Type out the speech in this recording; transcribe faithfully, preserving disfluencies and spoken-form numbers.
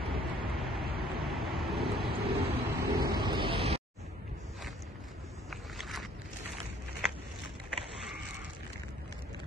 (no speech)